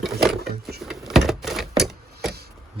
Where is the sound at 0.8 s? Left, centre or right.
Centre.